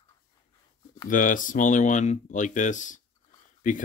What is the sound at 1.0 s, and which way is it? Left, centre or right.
Speech, left.